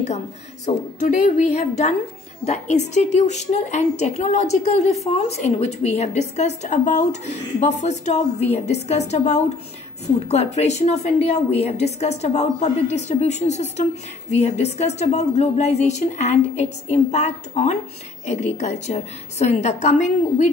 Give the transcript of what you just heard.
Income. So today we have done the institutional and technological reforms, in which we have discussed about buffer stock, we have discussed about Food Corporation of India, we have discussed about public distribution system, we have discussed about globalization and its impact on agriculture. So in the coming